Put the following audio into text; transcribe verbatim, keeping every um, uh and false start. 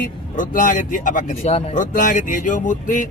రుద్రాగ అపక్కది రుద్రాగ Tejomurthy.